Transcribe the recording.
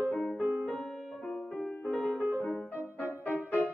(no speech)